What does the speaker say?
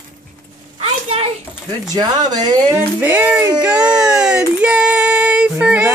I got it. Good job, Ann. Very good. Yay for